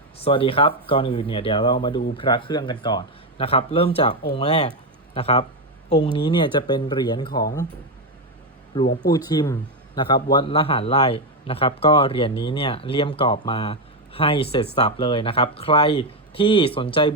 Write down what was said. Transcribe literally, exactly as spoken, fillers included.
สวัสดีครับ ก่อนอื่นเนี่ยเดี๋ยวเรามาดูพระเครื่องกันก่อนนะครับ เริ่มจากองค์แรกนะครับ องค์นี้เนี่ยจะเป็นเหรียญของ หลวงปู่ทิมนะครับ วัดละหารไร่นะครับ ก็เหรียญนี้เนี่ยเลี่ยมกรอบมาให้เสร็จสับเลยนะครับ ใครที่สนใจ